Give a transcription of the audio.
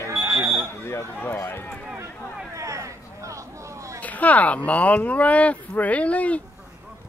Giving it to the other side. Come on, ref, really?